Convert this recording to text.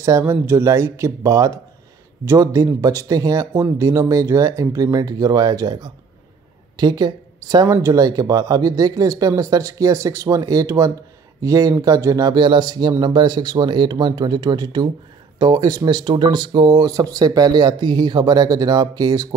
7 जुलाई के बाद जो दिन बचते हैं उन दिनों में जो है इम्प्लीमेंट करवाया जाएगा। ठीक है, 7 जुलाई के बाद। अब ये देख लें, इस पर हमने सर्च किया 6181, ये इनका जनाब आला CM number है 6181 2022। तो इसमें स्टूडेंट्स को सबसे पहले आती ही खबर है कि जनाब कि इसको।